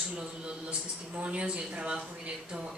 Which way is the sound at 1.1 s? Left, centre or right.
Right.